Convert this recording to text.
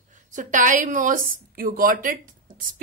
So time was, you got it.